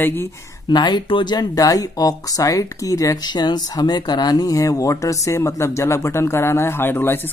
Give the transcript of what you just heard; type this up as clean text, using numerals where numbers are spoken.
Nitrogen dioxide की reactions हमें करानी है वाटर से, मतलब जल अपघटन कराना है, हाइड्रोलाइसिस।